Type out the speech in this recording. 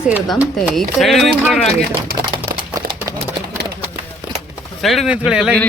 ಸೇರಿದಂತೆ ಇತರರು ಹಾಜರಿದ್ದರು. ಸೈಡ್ ನಿಂತ್ಕೊಳ್ಳಿ ಎಲ್ಲ.